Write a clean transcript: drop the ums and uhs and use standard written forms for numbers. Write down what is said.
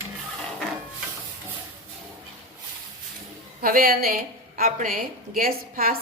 હવે આને આપણે ગેસ ફાસ્ટ.